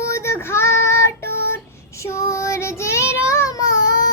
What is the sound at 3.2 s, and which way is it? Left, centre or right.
Child singing, left.